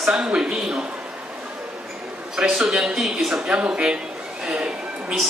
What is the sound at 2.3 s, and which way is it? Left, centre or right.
Speech, centre.